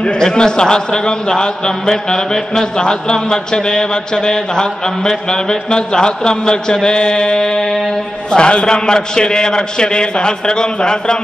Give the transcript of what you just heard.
विष्णुः सहस्रगुं सहस्रं विष्णुर्विष्णुः सहस्रं वक्ष्यते वक्ष्यते सहस्रं विष्णुर्विष्णुः सहस्रं वक्ष्यते सहस्रं वक्ष्यते वक्ष्यते सहस्रगुं सहस्रं।